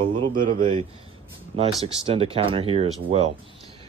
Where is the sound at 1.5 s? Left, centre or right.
Centre.